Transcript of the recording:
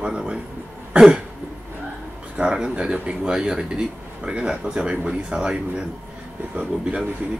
Apa namanya? Sekarang kan nggak ada Maguire, jadi mereka nggak tahu siapa yang mau disalahin kan. Ya kalau gue bilang di sini.